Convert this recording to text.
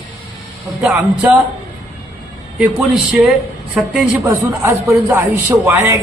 फक्त आमचा 1987 पासून आजपर्यंत आयुष्य वाया.